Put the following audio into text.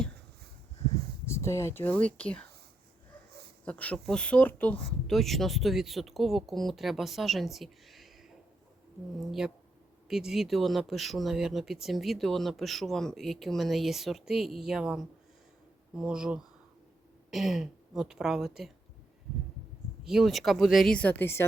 Стоять великі. Так що по сорту точно 100%, кому треба саджанці. Я під відео напишу, навірно, під цим відео напишу вам, які в мене є сорти, і я вам можу відправити. Гілочка буде різатися.